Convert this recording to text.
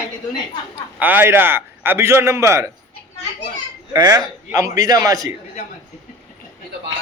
આયરા, આ બીજો નંબર. હે, આમ બીજા માસી.